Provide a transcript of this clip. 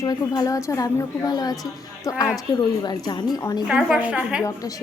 সবাই খুব ভালো আছো আর আমিও খুব ভালো আছি। তো আজকে রবিবার, জানি অনেকদিন পরে আর কি ব্লগটা।